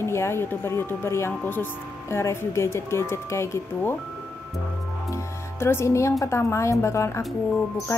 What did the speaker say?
Ya, youtuber-youtuber yang khusus review gadget-gadget kayak gitu. Terus ini yang pertama yang bakalan aku buka.